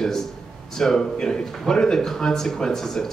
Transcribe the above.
Is, so, you know, what are the consequences of